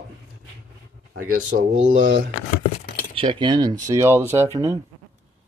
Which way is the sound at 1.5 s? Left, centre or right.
Right.